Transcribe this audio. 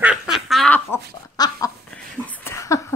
Ow. Stop.